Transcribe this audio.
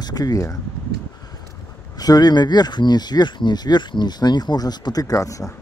Москве. Все время вверх-вниз, вверх-вниз, вверх-вниз. На них можно спотыкаться.